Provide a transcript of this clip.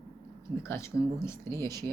Birkaç gün bu hisleri yaşayabilir.